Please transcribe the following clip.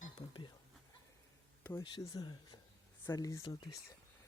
Побігла. Той ще залізла десь.